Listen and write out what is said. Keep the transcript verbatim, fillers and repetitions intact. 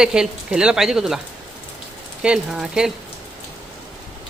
खेळ, खेळायला पाहिजे का तुला? खेळ, हां खेळ.